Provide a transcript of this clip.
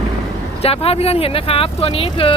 จากภาพที่ท่านเห็นนะครับ ตัวนี้คือ